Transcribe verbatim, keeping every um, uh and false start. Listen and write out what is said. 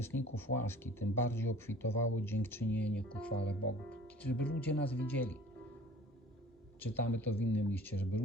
Uczestników łaski, tym bardziej obfitowało dziękczynienie ku chwale Bogu. Żeby ludzie nas widzieli. Czytamy to w innym liście, żeby